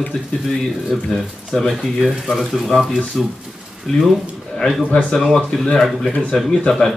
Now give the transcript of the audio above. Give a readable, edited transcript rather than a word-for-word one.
تكتفي بها سمكيه، كانت مغاطيه السوق. اليوم عقب هالسنوات كلها، عقب الحين نسميه.